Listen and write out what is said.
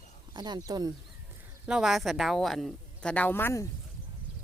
อันนั้นต้น เราว่าสะเดาอันสะเดามัน